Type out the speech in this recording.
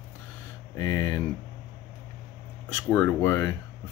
and square it away.